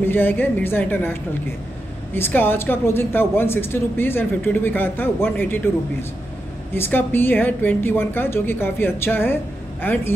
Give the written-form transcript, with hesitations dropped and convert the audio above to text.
मिल जाएंगे मिर्ज़ा इंटरनेशनल के। इसका आज का क्लोजिंग था 160 rupees and 52 week high था 182 रुपीज़। इसका पी है 21 का, जो कि काफ़ी अच्छा है एंड।